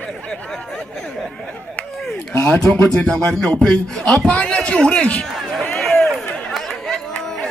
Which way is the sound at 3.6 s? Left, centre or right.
Centre.